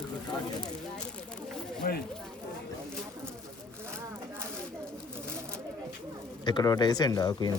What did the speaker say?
ఇక్కడ ఒకటి వేసేయండి ఆకు.